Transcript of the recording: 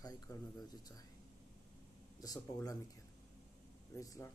काय करणं गरजेचं आहे, जसं पौलाने केलं. Praise Lord.